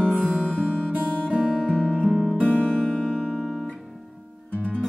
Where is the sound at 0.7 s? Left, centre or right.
Centre.